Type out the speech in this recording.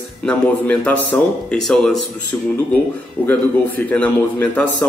Na movimentação, esse é o lance do segundo gol, o Gabigol fica na movimentação.